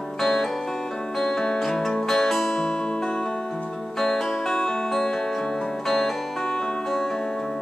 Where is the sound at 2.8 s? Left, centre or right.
Left.